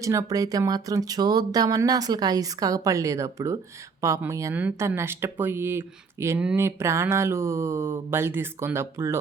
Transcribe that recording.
వచ్చినప్పుడైతే మాత్రం చూద్దామన్నా అసలు ఆ ఇసుక అగపడలేదు అప్పుడు. పాపం ఎంత నష్టపోయి ఎన్ని ప్రాణాలు బలి తీసుకుంది అప్పుల్లో.